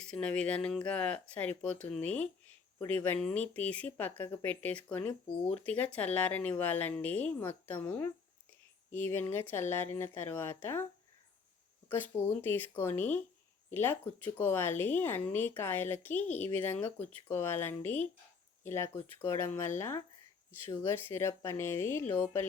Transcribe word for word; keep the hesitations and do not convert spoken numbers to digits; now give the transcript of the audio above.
చూపిస్తున్న విధానంగా సరిపోతుంది. ఇప్పుడు ఇవన్నీ తీసి పక్కకు పెట్టేసుకొని పూర్తిగా చల్లారనివ్వాలండి. మొత్తము ఈవెన్గా చల్లారిన తర్వాత ఒక స్పూన్ తీసుకొని ఇలా కుచ్చుకోవాలి. అన్ని కాయలకి ఈ విధంగా కుచ్చుకోవాలండి. ఇలా కుచ్చుకోవడం వల్ల షుగర్ సిరప్ అనేది లోపలి.